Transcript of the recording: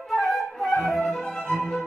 (no speech)